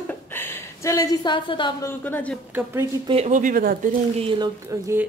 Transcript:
चले जी, साथ साथ आप लोगों को ना जो कपड़े की पे वो भी बताते रहेंगे ये लोग। ये।